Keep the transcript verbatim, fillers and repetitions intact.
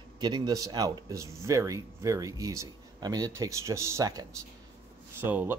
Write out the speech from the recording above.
Getting this out is very, very easy. I mean, it takes just seconds. So let